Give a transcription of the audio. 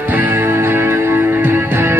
(no speech)